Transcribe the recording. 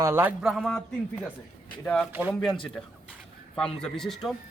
Light Brahma 3 piece আছে, এটা Colombian, সেটা ফার্মুজা বিশিষ্ট।